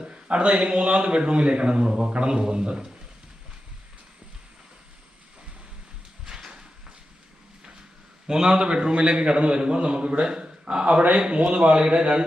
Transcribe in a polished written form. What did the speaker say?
അടുത്ത ഇനി മൂന്നാമത്തെ ബെഡ്റൂമിലേക്കാണ് നമ്മൾ കടന്നു പോകുന്നത്. മൂന്നാമത്തെ ബെഡ്റൂമിലേക്ക് കടന്നു വരുമ്പോൾ നമുക്കിവിടെ അവിടെ 3 പാളിയുടെ 2